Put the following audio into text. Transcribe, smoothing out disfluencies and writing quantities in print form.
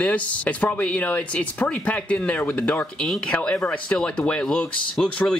This. It's probably, you know, it's pretty packed in there with the dark ink. However, I still like the way it looks. Looks really